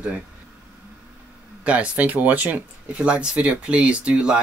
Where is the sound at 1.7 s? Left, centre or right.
Right.